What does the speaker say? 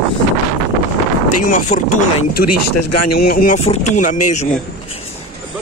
Tem uma fortuna em turistas, ganham uma fortuna mesmo.